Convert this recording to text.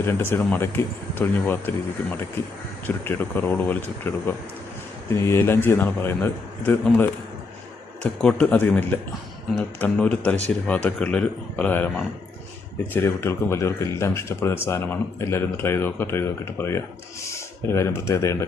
രണ്ട് സൈഡും മടക്കി തൊഴിഞ്ഞു പോകാത്ത രീതിക്ക് മടക്കി ചുരുട്ടിയെടുക്കുക, റോള് പോലെ ചുരുട്ടിയെടുക്കുക. ഇതിന് ഏലാഞ്ചി എന്നാണ് പറയുന്നത്. ഇത് നമ്മൾ തെക്കോട്ട് അധികമില്ല, കണ്ണൂർ തലശ്ശേരി ഭാഗത്തൊക്കെ ഉള്ളൊരു പലഹാരമാണ്. ഇത് ചെറിയ കുട്ടികൾക്കും വലിയവർക്കും എല്ലാം ഇഷ്ടപ്പെടുന്ന ഒരു സാധനമാണ്. എല്ലാവരും ഒന്ന് ട്രൈ ചെയ്ത് നോക്കുക. ട്രൈ ചെയ്ത് നോക്കിയിട്ട് പറയുക. ഒരു കാര്യം പ്രത്യേകതയുണ്ട്.